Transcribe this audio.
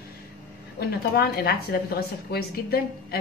قلنا طبعا العدس ده بيتغسل كويس جدا.